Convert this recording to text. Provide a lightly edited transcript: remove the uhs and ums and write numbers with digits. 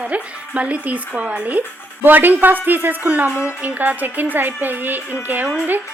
సరే మళ్ళీ తీసుకోవాలి. Boarding pass తీసేసుకున్నాము. ఇంకా చెక్ ఇన్స్ అయిపోయి ఇంకేముంది.